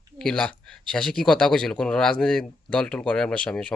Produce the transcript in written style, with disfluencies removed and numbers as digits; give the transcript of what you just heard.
কি শেষে কি কথা কইছিল? কোন রাজনৈতিক দল টল করে আপনার স্বামী?